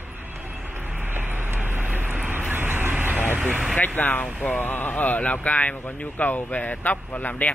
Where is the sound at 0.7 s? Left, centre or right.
Right.